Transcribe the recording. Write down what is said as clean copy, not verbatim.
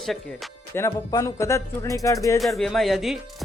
શકે. તેના પપ્પાનું કદાચ ચૂંટણી કાર્ડ 2002માં યાદી.